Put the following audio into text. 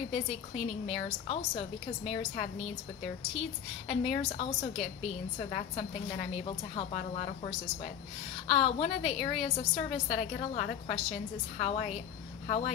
Busy cleaning mares also, because mares have needs with their teats and mares also get beans, so that's something that I'm able to help out a lot of horses with. One of the areas of service that I get a lot of questions is how I